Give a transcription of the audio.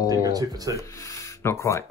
Didn't go 2 for 2. Not quite.